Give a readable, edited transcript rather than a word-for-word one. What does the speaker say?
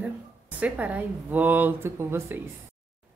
Separar e volto com vocês.